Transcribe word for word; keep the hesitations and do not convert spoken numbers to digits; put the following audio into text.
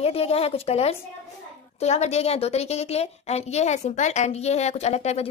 ये दिए गए हैं कुछ कलर्स। तो यहाँ पर दिए गए हैं दो तरीके के क्ले एंड ये है सिंपल एंड ये है कुछ अलग टाइप का।